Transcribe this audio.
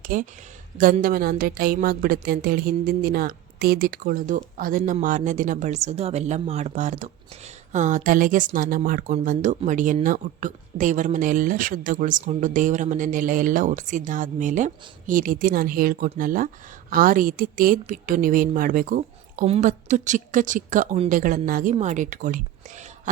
ಗಂಧವನ್ನು ಅಂದರೆ ಟೈಮ್ ಆಗಿಬಿಡುತ್ತೆ ಅಂತೇಳಿ ಹಿಂದಿನ ದಿನ ತೇದಿಟ್ಕೊಳ್ಳೋದು, ಅದನ್ನು ಮಾರನೇ ದಿನ ಬಳಸೋದು ಅವೆಲ್ಲ ಮಾಡಬಾರ್ದು. ತಲೆಗೆ ಸ್ನಾನ ಮಾಡ್ಕೊಂಡು ಬಂದು ಮಡಿಯನ್ನು ಉಟ್ಟು ದೇವರ ಮನೆಯೆಲ್ಲ ಶುದ್ಧಗೊಳಿಸ್ಕೊಂಡು ದೇವರ ಮನೆ ನೆಲ ಎಲ್ಲ ಒರೆಸಿದ್ದಾದಮೇಲೆ ಈ ರೀತಿ ನಾನು ಹೇಳ್ಕೊಟ್ನಲ್ಲ ಆ ರೀತಿ ತೇದ್ಬಿಟ್ಟು ನೀವೇನು ಮಾಡಬೇಕು, 9 ಚಿಕ್ಕ ಚಿಕ್ಕ ಉಂಡೆಗಳನ್ನಾಗಿ ಮಾಡಿಟ್ಕೊಳ್ಳಿ.